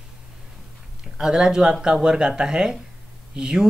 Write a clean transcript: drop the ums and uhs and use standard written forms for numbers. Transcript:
अगला जो आपका वर्ग आता है यू।